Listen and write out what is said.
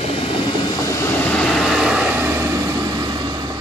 (no speech)